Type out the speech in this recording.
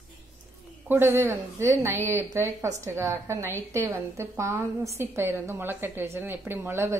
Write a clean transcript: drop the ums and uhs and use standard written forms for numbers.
கூடவே வந்து பிரேக்ஃபாஸ்ட்டுக்காக நைட்டே வந்து பாசி பயிர் வந்து முளைக்கட்டி வச்சிருந்தேன். எப்படி முளை.